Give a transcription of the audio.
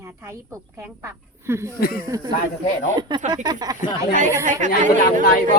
ไถปุ๊บแข็งปับ ลายแท้ๆเนาะ ไทยกับไทย ยังจะดำได้บ่?